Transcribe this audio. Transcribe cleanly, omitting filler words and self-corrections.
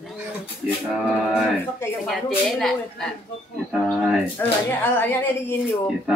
เจ๊ต้อย เจ๊น่ะ เจ๊ต้อย เออ อันเนี้ยได้ยินอยู่ เจ๊ต้